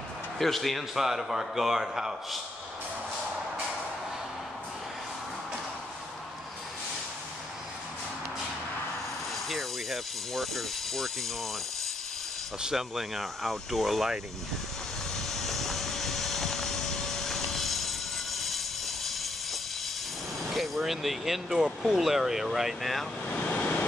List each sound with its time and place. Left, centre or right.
0.4 s a man's voice: centre
9.3 s speech: centre
12.6 s speech: centre
15.1 s vehicle: centre
20.4 s speech: centre
23.2 s speech: left
23.5 s vehicle: left